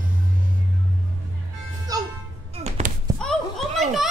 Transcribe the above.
Oh my